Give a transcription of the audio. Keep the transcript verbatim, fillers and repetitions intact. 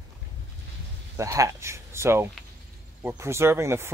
the hatch. So we're preserving the front.